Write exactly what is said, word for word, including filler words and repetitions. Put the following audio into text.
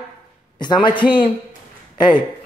It's not my team. Hey.